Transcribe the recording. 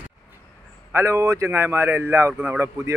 hello ചങ്ങായിമാരെ, എല്ലാവർക്കും നമ്മുടെ പുതിയ